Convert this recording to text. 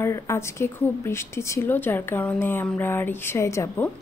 আর আজকে খুব বৃষ্টি ছিল, যার কারণে আমরা রিকশায় যাব।